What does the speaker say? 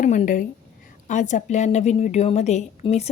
मंडळी, आज आपल्या नवीन व्हिडिओमध्ये मी.